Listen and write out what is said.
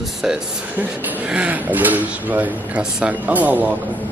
Sucesso. Agora a gente vai caçar. Olha lá o Loca.